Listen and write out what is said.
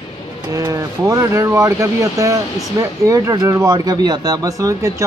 400 वाट का भी आता है, इसमें 800 वाट का भी आता है। मसलन के।